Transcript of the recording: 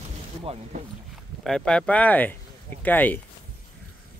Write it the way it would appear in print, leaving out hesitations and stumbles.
ไปไปไป ใกล้ๆ